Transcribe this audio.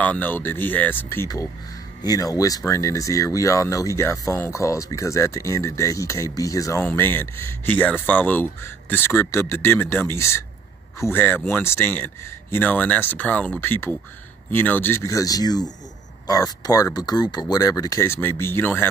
All know that he had some people, you know, whispering in his ear. We all know he got phone calls because at the end of the day, he can't be his own man. He got to follow the script of the Dimmi Dummies who have one stand, you know, and that's the problem with people, you know, just because you are part of a group or whatever the case may be, you don't have